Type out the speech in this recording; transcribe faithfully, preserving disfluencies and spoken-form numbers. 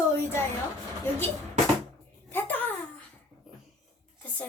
의자예요. 여기 됐다. 됐어요.